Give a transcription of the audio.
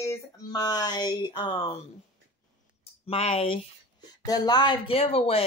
Is my the live giveaway.